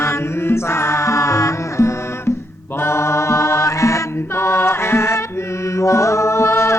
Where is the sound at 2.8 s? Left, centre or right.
Left.